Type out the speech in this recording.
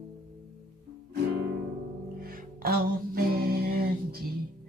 Oh, Mandy.